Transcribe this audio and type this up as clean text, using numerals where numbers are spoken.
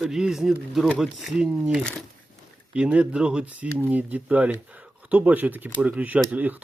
Різні дорогоцінні і недорогоцінні деталі. Хто бачив такі переключателі? І хто